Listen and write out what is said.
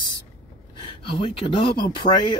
I'm waking up, I'm praying.